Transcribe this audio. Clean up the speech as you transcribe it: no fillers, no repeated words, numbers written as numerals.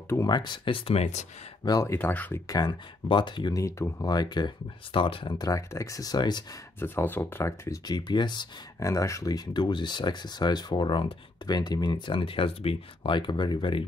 VO₂max estimates? Well, it actually can, but you need to like start and track the exercise that's also tracked with GPS, and actually do this exercise for around 20 minutes, and it has to be like a very, very